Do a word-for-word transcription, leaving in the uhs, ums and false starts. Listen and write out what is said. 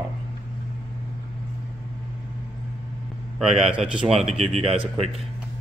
All right guys, I just wanted to give you guys a quick